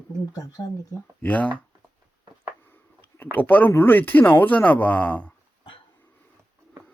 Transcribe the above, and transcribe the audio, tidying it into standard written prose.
잠수한데요. 야. 똑바로 눌러 이 티 나오잖아 봐.